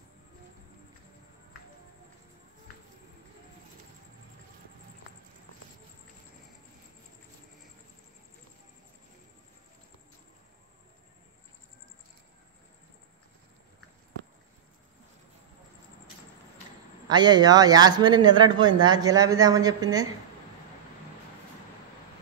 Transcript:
అయ్యయ్యో, యాస్మిన్ నిద్రపోయిందా? జిలేబీ తేమని చెప్పింది.